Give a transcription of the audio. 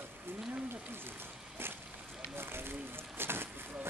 Eminönü'nde toujours.